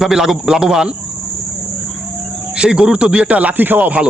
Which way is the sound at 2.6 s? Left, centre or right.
Centre.